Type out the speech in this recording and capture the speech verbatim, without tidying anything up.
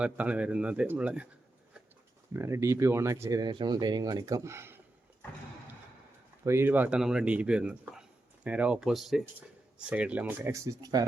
ഭാഗത്താണ് വരുന്നത്. നമ്മളെ നേരെ ഡി പി ഓണാക്കി ചെയ്തതിനു ശേഷം ഡൈനിങ് കാണിക്കാം. അപ്പോൾ ഈ ഒരു ഭാഗത്താണ് നമ്മുടെ ഡി പി വരുന്നത്. നേരെ ഓപ്പോസിറ്റ് സൈഡിൽ നമുക്ക് എക്സിറ്റ് ഫയർ.